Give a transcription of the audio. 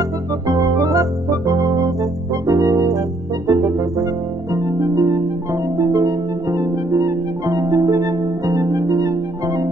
(no speech)